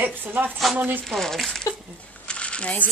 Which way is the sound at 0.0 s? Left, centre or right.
Right.